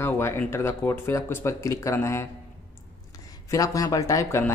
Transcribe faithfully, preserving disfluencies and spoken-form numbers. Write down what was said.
हुआ है enter the code, फिर आपको इस पर क्लिक करना है। फिर आपको यहाँ पर टाइप करना है।